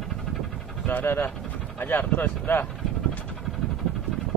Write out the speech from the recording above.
Udah. Ajar terus, udah.